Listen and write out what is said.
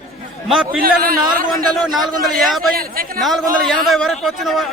మా పిల్లలు 400, 450, 480 వరకు వచ్చిన.